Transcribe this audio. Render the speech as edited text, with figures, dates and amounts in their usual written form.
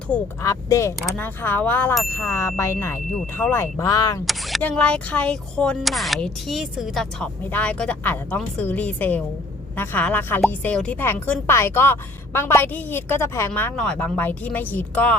ถูกอัปเดตแล้วนะคะว่าราคาใบไหนอยู่เท่าไหร่บ้าง อย่างไรใครคนไหนที่ซื้อจากช็อปไม่ได้ก็จะอาจจะต้องซื้อ resale นะคะ ราคา resale ที่แพงขึ้นไปก็บางใบที่ฮิตก็จะแพงมากหน่อย บางใบที่ไม่ฮิตก็